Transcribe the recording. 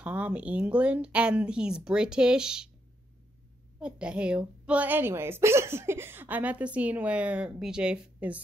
Tom England and he's British. What the hell? But anyways, I'm at the scene where BJ is